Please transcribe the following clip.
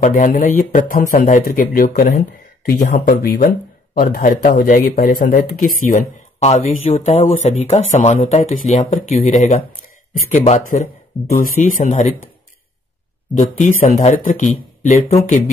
पर ध्यान देना, ये प्रथम संधारित्र के प्रयोग कर रहे हैं तो यहाँ पर V1 और धारिता हो जाएगी पहले संधारित्र की C1। आवेश जो होता है वो सभी का समान होता है तो इसलिए यहाँ पर Q ही रहेगा। इसके बाद फिर दूसरी संधारित्र की प्लेटों के